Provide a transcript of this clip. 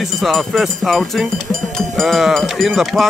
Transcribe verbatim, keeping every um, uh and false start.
This is our first outing uh, in the park.